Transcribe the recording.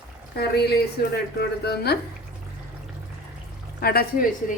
കറി leaves കൂടെ ഇട്ട് കൊടുത്തൊന്ന് അടച്ച് വെച്ചിരിക്കും.